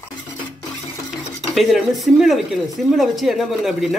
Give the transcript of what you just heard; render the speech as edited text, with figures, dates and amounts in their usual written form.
இப்போ இதில் நம்ம சிம்மில் வைக்கணும். சிம்மில் வச்சு என்ன பண்ணணும் அப்படின்னா